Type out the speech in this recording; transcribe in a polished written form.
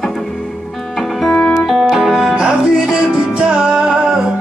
À vue de butin.